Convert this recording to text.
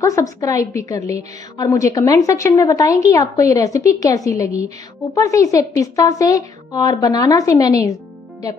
को सब्सक्राइब भी कर लें और मुझे कमेंट सेक्शन में बताएं कि आपको ये रेसिपी कैसी लगी। ऊपर से इसे पिस्ता से और बनाना से मैंने।